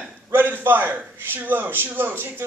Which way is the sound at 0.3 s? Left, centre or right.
Right.